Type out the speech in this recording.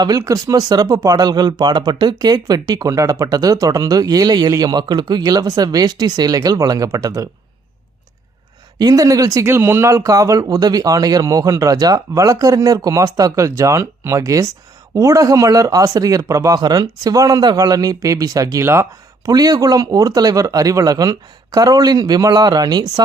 Christmas சிறப்பு பாடல்கள் பாடப்பட்டு cake வெட்டி கொண்டாடப்பட்டது. தொடர்ந்து ஏழை எளிய மக்களுக்கு இலவச வேஷ்டி சேலைகள் வழங்கப்பட்டது. இந்த நிகழ்ச்சியில் முன்னாள் காவல் உதவி ஆணையர் மோகன்ராஜா, வழக்கறிஞர் குமாஸ்தாக்கள் ஜான் மகேஷ், ஊடக மலர் ஆசிரியர் பிரபாகரன், சிவானந்த காலனி பேபி ஷகீலா, புளியகுளம் ஊர் தலைவர் அறிவழகன், கரோலின் விமலா ராணி,